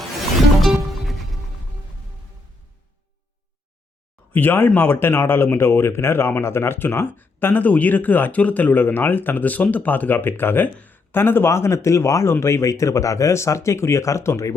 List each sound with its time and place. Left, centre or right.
0.6 s music: centre
4.3 s speech: left